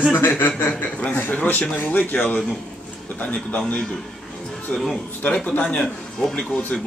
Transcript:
В принципі, гроші невеликі, але, ну, питання, куди вони йдуть. Це, ну, старе питання обліку цих.